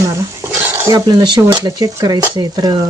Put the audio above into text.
हे आपल्याला शेवटला चेक करायचं आहे. तर.